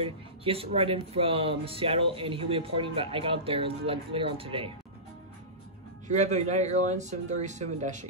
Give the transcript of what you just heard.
He has to ride in from Seattle, and he'll be departing back out there later on today. Here we have a United Airlines 737-8.